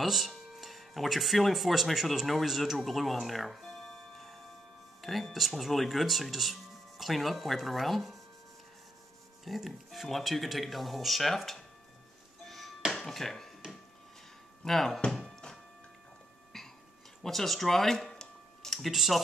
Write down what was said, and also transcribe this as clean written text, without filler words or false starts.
And what you're feeling for is to make sure there's no residual glue on there. Okay, this one's really good, so you just clean it up, wipe it around. Okay, then if you want to, you can take it down the whole shaft. Okay, now, once that's dry, get yourself